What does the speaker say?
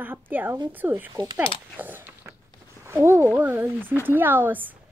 Habt ihr Augen zu? Ich guck weg. Oh, wie sieht die aus?